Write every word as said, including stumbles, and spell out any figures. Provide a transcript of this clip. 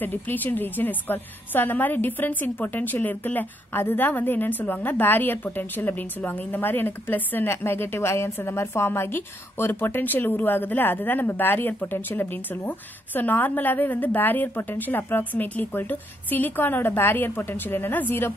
Depletion region is called. So அந்த மாதிரி difference in potential இருக்குல்ல, அதுதான் வந்து என்னன்னு சொல்லுவாங்கன்னா பேரியர் பொட்டன்ஷியல் அப்படின்னு சொல்லுவாங்க. இந்த மாதிரி எனக்கு plus negative ions அந்த மாதிரி ஃபார்ம் ஆகி ஒரு பொட்டன்ஷியல் உருவாகுதுல, அதுதான் நம்ம பேரியர் பொட்டன்ஷியல் அப்படின்னு சொல்லுவோம். ஸோ நார்மலாவே வந்து barrier potential approximately equal to சிலிக்கானோட barrier potential என்னன்னா ஜீரோ.